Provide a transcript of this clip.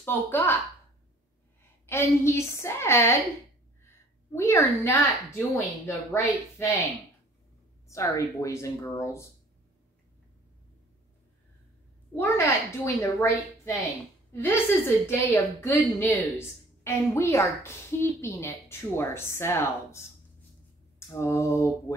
Spoke up. And he said, we are not doing the right thing. Sorry, boys and girls. We're not doing the right thing. This is a day of good news, and we are keeping it to ourselves. Oh, boy.